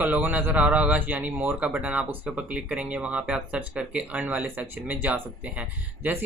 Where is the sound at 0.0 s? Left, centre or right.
Right.